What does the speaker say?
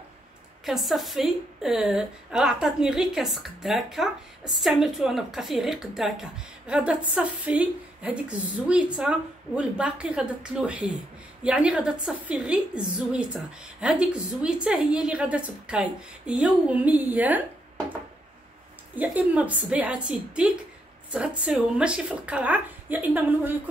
كنصفي. راه عطاتني غير كاس قد هكا، استعملته أنا بقى فيه غير قد هكا. غادا تصفي هذيك الزويته والباقي غادا تلوحيه، يعني غادا تصفي غير الزويته. هذيك الزويته هي اللي غادا تبقاي يوميا، يا اما بصبيعات يديك تغطسيهم ماشي في القرعة، يا اما نوريكم.